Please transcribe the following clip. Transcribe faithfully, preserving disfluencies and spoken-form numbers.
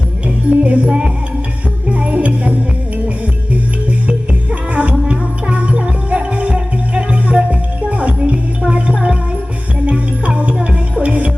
นี่แฟนของใครกันเอ่ย ถ้าพองามตามเคย ยอดไม่มีเปิดเผยจะนั่งเข้าเกยคุย